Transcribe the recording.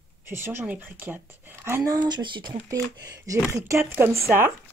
Je suis sûre que j'en ai pris 4. Ah non, je me suis trompée. J'ai pris 4 comme ça.